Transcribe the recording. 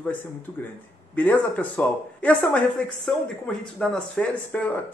Vai ser muito grande. Beleza, pessoal? Essa é uma reflexão de como a gente estudar nas férias. Espero